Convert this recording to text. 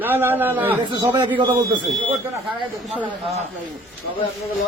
না না না না, দেখছো সবাই একই কথা বলতেছে।